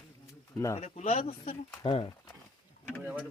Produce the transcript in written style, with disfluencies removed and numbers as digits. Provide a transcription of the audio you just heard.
না। হ্যাঁ।